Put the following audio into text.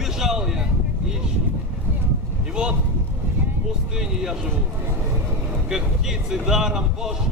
Бежал я, нищий. И вот в пустыне я живу, как птицы даром Божьим.